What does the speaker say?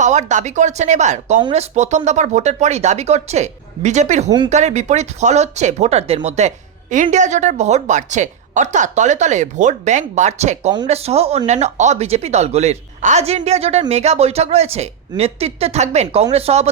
পাওয়ার দাবি করছেন এবার কংগ্রেস। প্রথম দফার ভোটের পরই দাবি করছে বিজেপির হুঙ্কারের বিপরীত ফল হচ্ছে ভোটারদের মধ্যে। ইন্ডিয়া জোটের ভোট বাড়ছে, অর্থাৎ তলে তলে ভোট ব্যাংক বাড়ছে কংগ্রেস সহ অন্যান্য অবিজেপি দলগুলির। আজ ইন্ডিয়া জোটের মেগা বৈঠক রয়েছে, নেতৃত্বে থাকবেন কংগ্রেস সভাপতি।